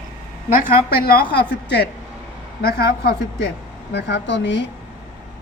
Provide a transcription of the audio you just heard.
นะครับ เป็นล้อขอบ 17 นะครับ ขอบ 17 นะครับ ตัวนี้